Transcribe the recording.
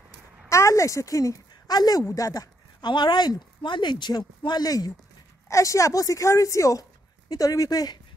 Á lè ṣe kíni, á lè wù dáadáa. Àwọn ará ìlú wọ́n á lè jẹun, wọ́n á lè yó. Ẹ ṣe ààbò security o, nítorí wípé.